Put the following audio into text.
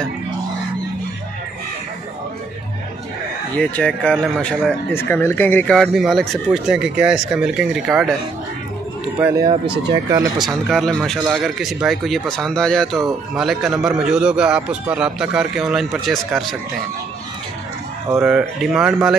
ये चेक कर लें माशाल्लाह। इसका मिल्किंग रिकॉर्ड भी मालिक से पूछते हैं कि क्या इसका मिल्किंग रिकॉर्ड है। तो पहले आप इसे चेक कर लें, पसंद कर लें माशाल्लाह। अगर किसी भाई को ये पसंद आ जाए तो मालिक का नंबर मौजूद होगा, आप उस पर राब्ता करके ऑनलाइन परचेस कर सकते हैं। और डिमांड मालिक।